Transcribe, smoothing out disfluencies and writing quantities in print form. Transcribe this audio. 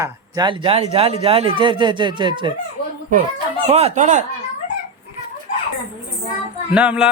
Jolly jolly jolly jolly. சரி சரி சரி சரி சரி, போ போ தொட. என்ன அம்லா?